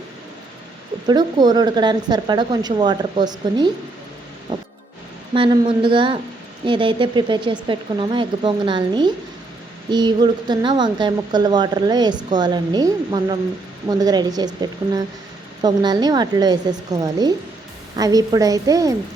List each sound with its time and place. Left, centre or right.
1.0 s a woman's voice: centre
4.5 s music: centre
5.3 s a woman's voice: centre